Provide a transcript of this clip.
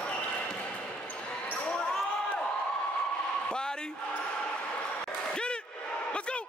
Body. Get it. Let's go.